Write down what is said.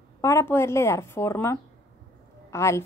Para poderle dar forma al